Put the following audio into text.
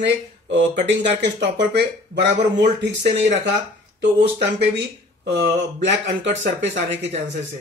Cutting करके stopper पे बराबर मोल्ड ठीक से नहीं रखा तो उस टाइम पे भी black uncut surface आने के चांसेस है।